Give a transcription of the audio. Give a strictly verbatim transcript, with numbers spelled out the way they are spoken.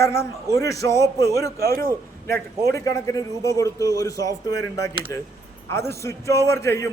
കാരണം ഒരു ഷോപ്പ് ഒരു ഒരു ലക്ഷ- കോടിക്കണക്കിന് രൂപ കൊടുത്ത് ഒരു സോഫ്റ്റ്വെയർ ഉണ്ടാക്കിയിട്ട് അത് സ്വിച്ച് ഓവർ ചെയ്യും.